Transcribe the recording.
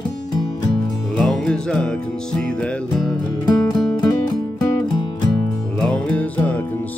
Long as I can see that light, long as I can.